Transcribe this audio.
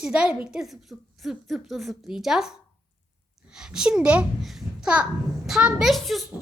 Sizlerle birlikte zıp zıp zıp zıp zıp zıplayacağız. Şimdi tam 500.